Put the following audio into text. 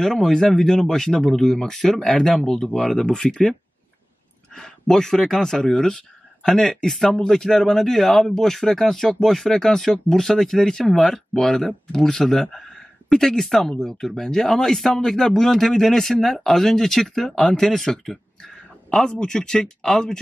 O yüzden videonun başında bunu duyurmak istiyorum. Erdem buldu bu arada bu fikri. Boş frekans arıyoruz. Hani İstanbul'dakiler bana diyor ya abi boş frekans yok, boş frekans yok. Bursa'dakiler için var bu arada. Bursa'da bir tek İstanbul'da yoktur bence. Ama İstanbul'dakiler bu yöntemi denesinler. Az önce çıktı, anteni söktü. Az buçuk çek, az buçuk.